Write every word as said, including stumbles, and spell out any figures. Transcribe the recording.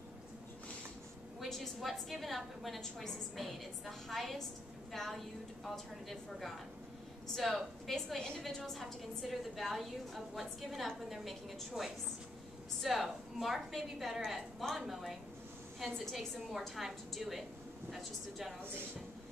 Which is what's given up when a choice is made. It's the highest valued alternative foregone. So basically, individuals have to consider the value of what's given up when they're making a choice. So Mark may be better at lawn mowing, hence it takes him more time to do it. That's just a generalization.